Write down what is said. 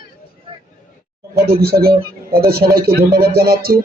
সম্পাদক হিসাবে তাদের সবাইকে ধন্যবাদ জানাচ্ছি।